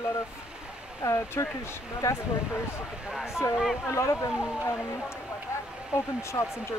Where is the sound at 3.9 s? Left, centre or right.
Left.